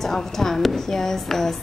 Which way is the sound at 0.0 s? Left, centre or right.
Centre.